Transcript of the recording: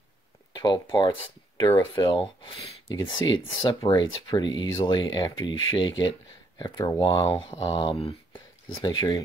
12 parts Durafill. You can see it separates pretty easily after you shake it. After a while, just make sure you